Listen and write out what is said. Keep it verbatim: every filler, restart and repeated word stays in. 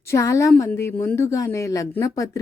చాలా మంది ముందుగానే లగ్న పత్రిక.